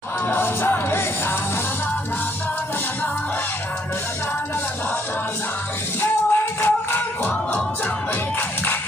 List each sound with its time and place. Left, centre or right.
0.3 s music: left
5.9 s music: left